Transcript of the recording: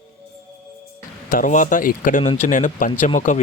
తర్వాత ఇక్కడి నుంచి నేను పంచముఖ.